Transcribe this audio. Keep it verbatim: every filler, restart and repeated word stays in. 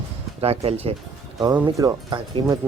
રાખેલ છે. હવે મિત્રો, આ કિંમત.